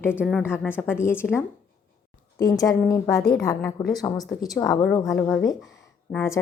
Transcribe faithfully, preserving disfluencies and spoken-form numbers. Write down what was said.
এর জন্য ঢাকনা চাপা দিয়েছিলাম। তিন চার মিনিট বাদে ঢাকনা খুলে সমস্ত কিছু আবারও ভালোভাবে নাড়াচাড়া।